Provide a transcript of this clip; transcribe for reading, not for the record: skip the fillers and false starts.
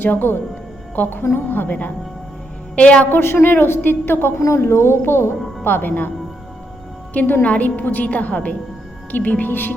জগৎ কখনো হবে না। এই আকর্ষণের অস্তিত্ব কখনো লোপও পাবে না। কিন্তু নারী পূজিতা হবে। কি বিভীষিকা!